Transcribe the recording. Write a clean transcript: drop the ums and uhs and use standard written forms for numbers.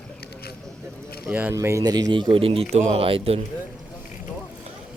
Ayan, may naliligo din dito mga ka-idol.